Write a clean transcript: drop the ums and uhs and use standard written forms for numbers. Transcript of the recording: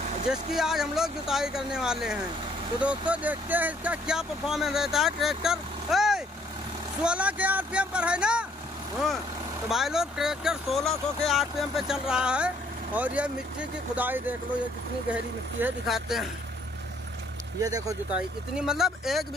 जिसकी आज हम लोग जुताई करने वाले हैं। तो दोस्तों देखते हैं इसका क्या परफॉर्मेंस रहता है। ट्रैक्टर 16 के RPM पर है ना? हाँ, तो भाई लोग ट्रैक्टर 1600 के RPM पे चल रहा है। और ये मिट्टी की खुदाई देख लो, ये कितनी गहरी मिट्टी है, दिखाते हैं। ये देखो जुताई इतनी, मतलब एक।